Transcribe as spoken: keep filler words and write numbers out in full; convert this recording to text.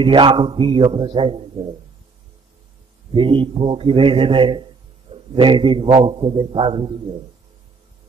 Vediamo Dio presente. Filippo, chi vede me, vede il volto del Padre Dio.